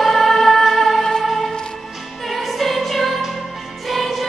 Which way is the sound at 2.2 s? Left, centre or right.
Centre.